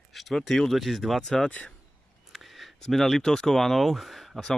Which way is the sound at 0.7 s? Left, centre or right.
Centre.